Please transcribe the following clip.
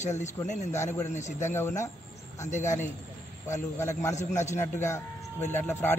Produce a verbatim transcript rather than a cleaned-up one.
తీసుకోండి, నేను దానికి కూడా నేను సిద్ధంగా ఉన్నా. అంతేగాని వాళ్ళు వాళ్ళకి మనసుకు నచ్చినట్టుగా వీళ్ళు అట్లా ఫ్రాడ్.